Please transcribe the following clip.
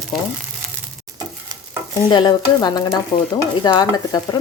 இருக்கும். இந்த அளவுக்கு வதங்கினா போதும். இது ஆறுனதுக்கப்புறம்.